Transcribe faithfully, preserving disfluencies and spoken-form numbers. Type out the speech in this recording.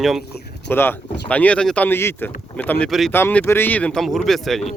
Куди? Та ні, та ні, там не їдьте. Ми там не пере... там не переїдемо, там горби сильні.